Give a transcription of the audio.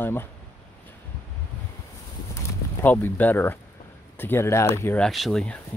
Probably better to get it out of here, actually.